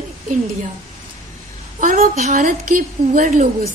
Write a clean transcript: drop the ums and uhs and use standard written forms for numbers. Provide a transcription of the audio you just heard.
India. और वो भारत के पुअर लोगों।